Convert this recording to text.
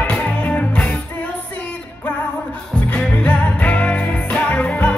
Can still see the ground. So give me that country side of life.